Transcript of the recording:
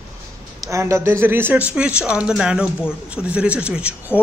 And there is a reset switch on the Nano board. So this is a reset switch.